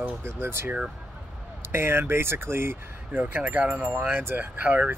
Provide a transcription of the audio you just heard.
that lives here, and basically, you know, kind of got on the lines of how